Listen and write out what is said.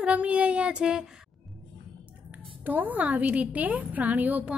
રમી રહ્યા છે. તો આવી રીતે પ્રાણીઓ પણ.